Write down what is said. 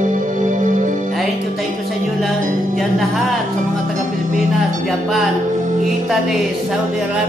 Thank you sa inyo dyan lahat, sa mga taga-Pilipinas, Japan, Italy, Saudi Arabia.